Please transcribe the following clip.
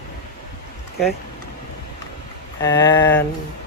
Okay, and